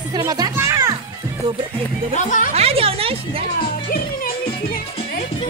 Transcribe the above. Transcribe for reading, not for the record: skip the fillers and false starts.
Ramazan. Добре, добре. Hadi oynayın şindi.